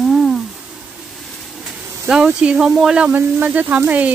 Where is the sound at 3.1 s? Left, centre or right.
Right.